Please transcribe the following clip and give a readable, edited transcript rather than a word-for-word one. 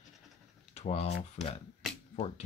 12, we got 14.